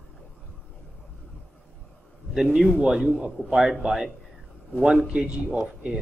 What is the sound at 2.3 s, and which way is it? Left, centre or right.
A man's voice, centre.